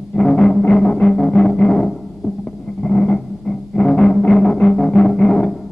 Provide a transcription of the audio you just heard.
(no speech)